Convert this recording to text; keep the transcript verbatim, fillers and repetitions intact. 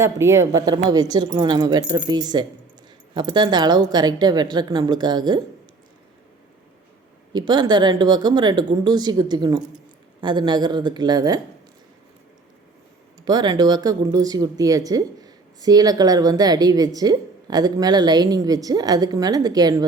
அப்படியே பத்திரமா வச்சுருக்கணும் நம்ம வெட்டுற பீஸை. அப்போ தான் அந்த அளவு கரெக்டாக வெட்டுறக்கு நம்மளுக்கு ஆகு. இப்போ அந்த ரெண்டு பக்கமும் ரெண்டு குண்டூசி குத்திக்கணும், அது நகர்றதுக்கு இல்லாத. இப்போ ரெண்டு பக்கம் குண்டூசி குத்தியாச்சு. சீலை கலர் வந்து அடி வச்சு அதுக்கு மேலே லைனிங் வச்சு அதுக்கு மேலே இந்த கேன்வாஸ்.